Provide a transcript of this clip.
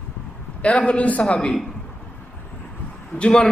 এরা হলেন সাহাবী। জুমার।